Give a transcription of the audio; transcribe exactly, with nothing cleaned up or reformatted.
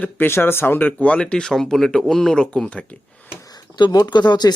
Pressure সাউন্ডের quality সম্পূর্ণ একটা অন্যরকম থাকে। তো মোট কথা হচ্ছে।